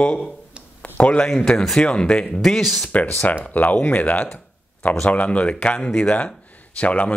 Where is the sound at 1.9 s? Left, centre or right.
Centre.